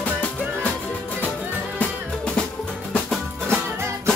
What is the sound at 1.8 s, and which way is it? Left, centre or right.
Music, centre.